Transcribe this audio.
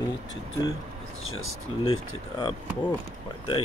Need to do is just lift it up. Oh my day.